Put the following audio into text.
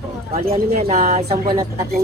Bali ano na yan, isang buwan at 3